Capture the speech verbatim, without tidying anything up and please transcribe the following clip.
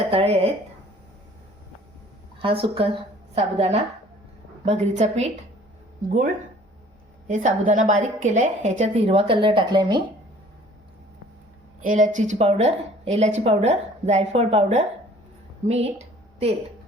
रताळे आहेत. हा सुका साबुदाणा, भगरीचा पीठ, गूळ. हे साबुदाणा बारीक केलं आहे, ह्याच्यात हिरवा कलर टाकला आहे मी. एलाचीची पावडर, एलाची पावडर, जायफळ पावडर, मीठ, तेल.